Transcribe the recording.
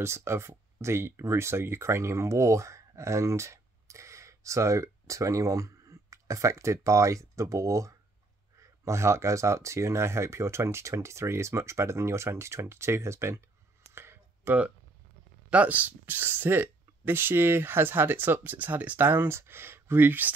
Of the Russo-Ukrainian War, and so to anyone affected by the war, my heart goes out to you, and I hope your 2023 is much better than your 2022 has been. But that's just it. This year has had its ups, it's had its downs. We've